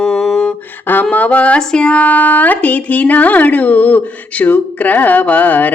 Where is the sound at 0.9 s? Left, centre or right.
Left.